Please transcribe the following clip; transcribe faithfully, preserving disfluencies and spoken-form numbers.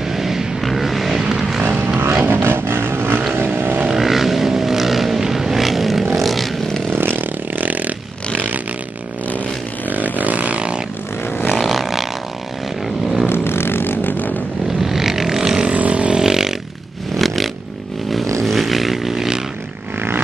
(no speech)